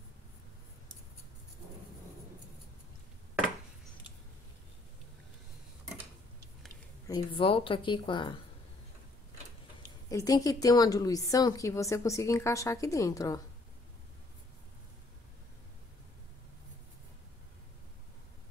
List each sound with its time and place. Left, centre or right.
7.1 s a woman's voice: left
10.0 s a woman's voice: centre